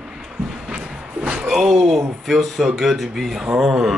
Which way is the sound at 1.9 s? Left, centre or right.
Centre.